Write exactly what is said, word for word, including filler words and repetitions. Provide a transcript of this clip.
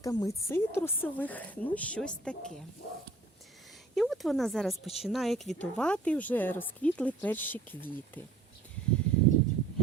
Цитрусових, ну щось таке. І от вона зараз починає квітувати, вже розквітли перші квіти.